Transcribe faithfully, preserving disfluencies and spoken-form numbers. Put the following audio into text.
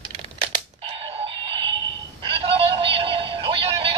ウルトラマンジードロイヤルメガ。